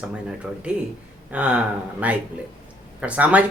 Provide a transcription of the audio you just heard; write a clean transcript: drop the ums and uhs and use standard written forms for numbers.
సంబంధించినటువంటి నాయకులే. ఇక్కడ సామాజిక.